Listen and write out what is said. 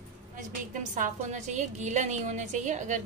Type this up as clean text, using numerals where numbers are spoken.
चम्मच भी एकदम साफ होना चाहिए, गीला नहीं होना चाहिए। अगर